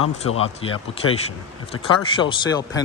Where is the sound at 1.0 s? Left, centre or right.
Left.